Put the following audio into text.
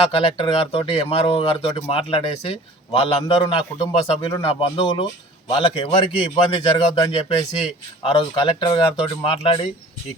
collector గారితో, MRO గారితో మాట్లాడేసి వాళ్ళందరూ నా కుటుంబ సభ్యులు, నా బంధువులు, వాళ్ళకి ఎవరికి ఇబ్బంది జరగొద్దని చెప్పేసి ఆ రోజు కలెక్టర్ గారితో మాట్లాడి ఈ